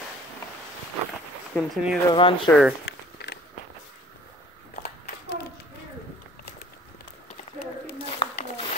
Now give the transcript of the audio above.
Let's continue the adventure.